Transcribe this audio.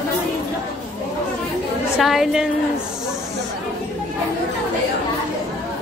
Silence.